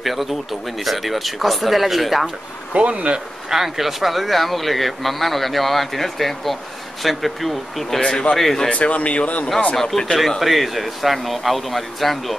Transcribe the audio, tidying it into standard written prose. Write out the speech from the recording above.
Tutto, quindi si arriva al 50%. Costo della vita. Con anche la spada di Damocle che man mano che andiamo avanti nel tempo sempre più tutte le imprese non si va migliorando, no, ma tutte le imprese stanno automatizzando.